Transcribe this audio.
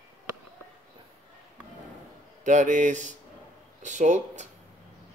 That is salt.